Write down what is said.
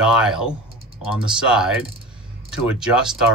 Dial on the side to adjust our